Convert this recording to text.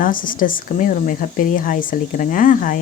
எல்லா சிஸ்டர்ஸுக்குமே ஒரு மிகப்பெரிய ஹாய் சொல்லிக்கிறேங்க. ஹாய்.